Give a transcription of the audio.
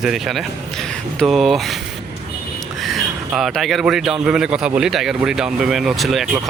এখানে। তো টাইগার বডির ডাউন পেমেন্টের কথা বলি। টাইগার বডির ডাউন পেমেন্ট হচ্ছিল 1 লক্ষ।